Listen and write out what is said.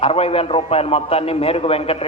60,000 రూపాయల మొత్తాన్ని మేరుగు వెంకట.